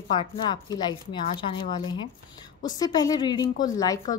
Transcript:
Partner आपकी life में आ जाने वाले हैं। उससे पहले रीडिंग को लाइक कर।